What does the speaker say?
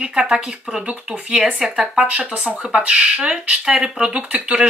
Kilka takich produktów jest, jak tak patrzę, to są chyba 3-4 produkty, które